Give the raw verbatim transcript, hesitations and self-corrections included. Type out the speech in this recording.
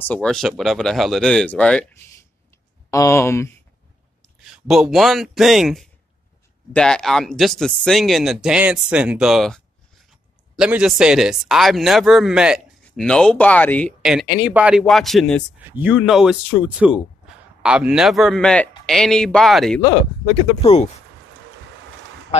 Of worship, whatever the hell it is, right? Um, but one thing that I'm just the singing, the dancing, the, let me just say this. I've never met nobody, and anybody watching this, you know it's true too. I've never met anybody. Look, look at the proof.